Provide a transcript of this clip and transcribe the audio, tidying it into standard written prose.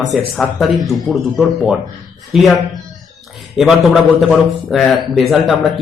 মাসের 7 তারিখ দুপুর 2টোর পর। ক্লিয়ার? এবার তোমরা বলতে পারো রেজাল্ট আমরা।